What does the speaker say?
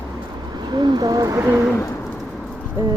Dzień dobry.